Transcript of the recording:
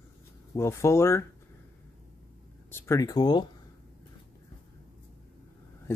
Will Fuller. It's pretty cool.